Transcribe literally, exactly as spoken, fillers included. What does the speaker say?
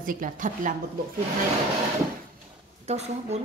Dịch là thật là một bộ phim hay. Câu số bốn.